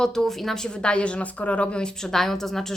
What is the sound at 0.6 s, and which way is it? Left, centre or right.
A woman's voice, left.